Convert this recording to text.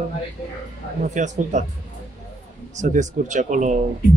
mă fi ascultat. Să descurce acolo.